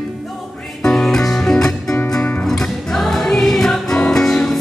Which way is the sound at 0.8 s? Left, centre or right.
Centre.